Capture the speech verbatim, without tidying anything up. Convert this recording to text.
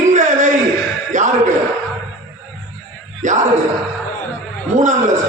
வேலை யாருக்கு? யாருக்கு? மூணாம் கிளாஸ்.